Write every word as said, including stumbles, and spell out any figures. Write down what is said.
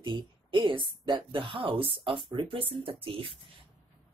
Is that the House of Representatives.